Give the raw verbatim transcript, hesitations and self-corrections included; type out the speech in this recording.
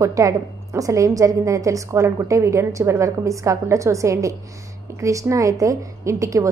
కొట్టాడు. అసలు ఏం జరిగిందని తెలుసుకోవాలనుకుంటే వీడియోను చివరి వరకు మిస్ కాకుండా చూసేయండి. కృష్ణ అయితే ఇంటికి.